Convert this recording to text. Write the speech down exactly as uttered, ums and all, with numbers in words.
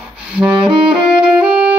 (no speech)